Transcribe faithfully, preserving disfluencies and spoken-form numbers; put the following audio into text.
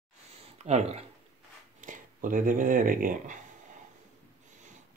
Allora, potete vedere che